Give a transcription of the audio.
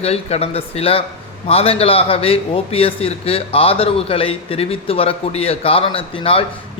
கடந்த சில மாதங்களாகவே ஓபிஎஸ்ஸிற்கு ஆதரவுகளை தெரிவித்து வரக்கூடிய காரணத்தினால்.